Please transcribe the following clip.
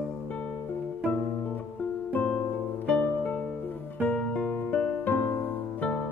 (no speech)